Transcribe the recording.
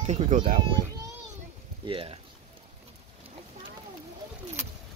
I think we go that way. Yeah.